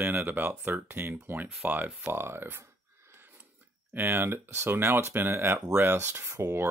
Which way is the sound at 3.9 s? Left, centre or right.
Right.